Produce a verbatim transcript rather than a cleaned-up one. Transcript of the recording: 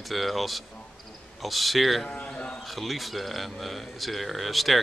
Als, als zeer geliefde en uh, zeer sterke.